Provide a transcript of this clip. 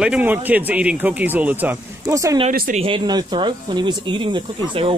They didn't want kids eating cookies all the time. You also noticed that he had no throat when he was eating the cookies. They were all